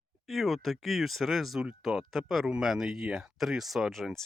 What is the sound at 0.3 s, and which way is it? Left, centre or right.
Speech, centre.